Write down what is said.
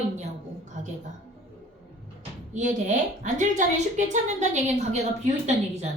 있냐고, 가게가. 이해돼? 앉을 자리를 쉽게 찾는다는 얘기는 가게가 비어있다는 얘기잖아.